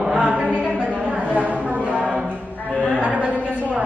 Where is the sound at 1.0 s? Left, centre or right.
Right.